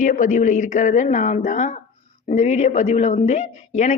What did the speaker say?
Video பதிவில் இருக்கிறது நான் தான். இந்த வீடியோ பதிவில் வந்து எனக்கு.